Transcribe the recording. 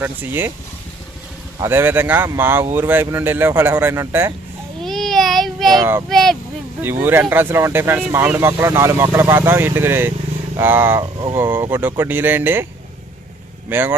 Friends ఇవి. అదేవిధంగా మా ఊరు వైపు నుండి వెళ్ళే వాళ్ళు ఎవరైనా ఉంటే ఈ ఊరు ఎంట్రన్స్లో ఉంటాయి ఫ్రెండ్స్ మామిడి మొక్కలు. 4 మొక్కలు పాతాం. వీటికి ఒక డొక్కు నీళ్ళేయండి. మేము.